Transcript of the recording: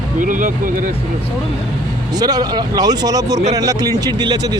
विरोधक वगैरे सर, राहुल सोलापूरकर यांना क्लीन चिट दिल्याचं.